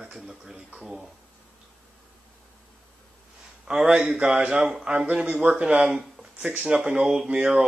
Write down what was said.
That could look really cool. Alright, you guys, I'm going to be working on fixing up an old Miero